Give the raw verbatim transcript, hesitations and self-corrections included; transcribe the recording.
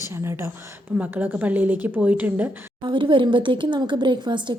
ആണ് കേട്ടോ. അപ്പം മക്കളൊക്കെ പള്ളിയിലേക്ക് പോയിട്ടുണ്ട്. അവർ വരുമ്പോഴത്തേക്കും നമുക്ക് ബ്രേക്ക്ഫാസ്റ്റ്.